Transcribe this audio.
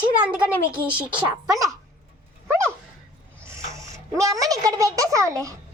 అందుకనే మీకు ఈ శిక్ష. పండే పండే, మీ అమ్మని ఇక్కడ పెట్టేసావులే.